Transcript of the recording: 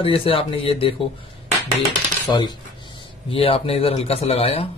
जैसे आपने ये देखो, ये सॉरी, ये आपने इधर हल्का सा लगाया।